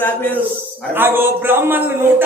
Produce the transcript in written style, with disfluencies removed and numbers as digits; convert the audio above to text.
నా పేరు. అగో బ్రాహ్మణులు.